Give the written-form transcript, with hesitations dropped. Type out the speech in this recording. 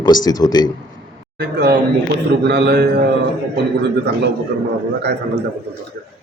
उपस्थित होते. एक मोफत रुग्णालय ओपन करून ते चांगला उपक्रम राबवला, काय सांगाल त्याबद्दल थोडक्यात?